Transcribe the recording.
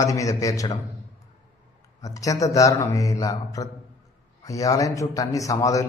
మీద పేర్చడం అత్యంత దారుణం. ఇలా ఈ ఆలయం చుట్టూ అన్ని సమాధులు.